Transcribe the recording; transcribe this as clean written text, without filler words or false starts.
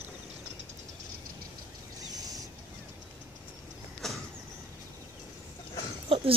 Oh, there's